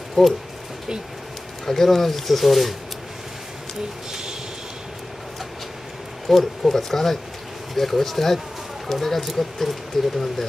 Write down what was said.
コール。かげろうの術ソウルイン。コール、効果使わない。白落ちてない。これが事故ってるっていうことなんだよ。